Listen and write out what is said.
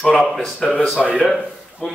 Çorap mesler vesaire.